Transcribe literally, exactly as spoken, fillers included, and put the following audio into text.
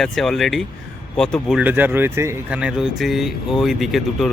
আছে অলরেডি, কত বুলডোজার রয়েছে এখানে, রয়েছে ওই দিকে দুটো।